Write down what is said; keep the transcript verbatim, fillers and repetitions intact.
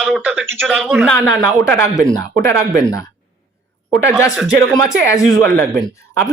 ওটাতে কিছু রাখবো না? না না না, ওটা রাখবেন না, ওটা রাখবেন না, ওটা জাস্ট যেরকম আছে অ্যাজ ইউজুয়াল রাখবেন। আপনি।